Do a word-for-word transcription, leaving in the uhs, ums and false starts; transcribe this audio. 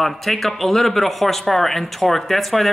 Um, take up a little bit of horsepower and torque. That's why